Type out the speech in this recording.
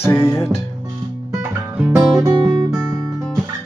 See it.